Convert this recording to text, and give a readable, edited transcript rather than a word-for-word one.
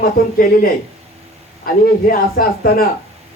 माध्यमातून केलेली आहे. आणि हे असं असताना.